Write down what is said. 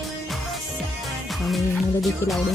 आणि मुलं देखील आवडीने.